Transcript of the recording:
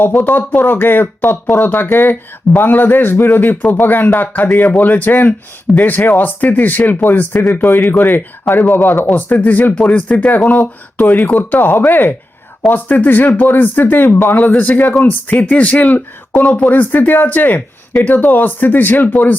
অপতৎপরতাকে বাংলাদেশ বিরোধী প্রোপাগ্যান্ডা আখ্যা দিয়ে বলেছেন, দেশে অস্থিতিশীল পরিস্থিতি তৈরি করে। আরে বাবা, অস্থিতিশীল পরিস্থিতি এখনো তৈরি করতে হবে? অস্থিতিশীল পরিস্থিতি বাংলাদেশে কি এখন স্থিতিশীল কোনো পরিস্থিতি আছে? এটা তো অস্থিতিশীল।